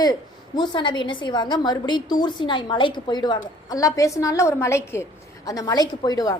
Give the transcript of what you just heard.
மூசா நபி என்ன செய்வாங்க, மறுபடியும் தூர் சினாய் மலைக்கு போயிடுவாங்க. அல்லாஹ் பேசினால ஒரு மலைக்கு, அந்த மலைக்கு போயிடுவாங்க.